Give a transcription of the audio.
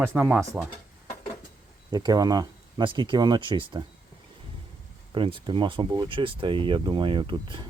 Ось на масло. Яке воно, наскільки воно чисте. В принципі, масло було чисте, і я думаю, тут.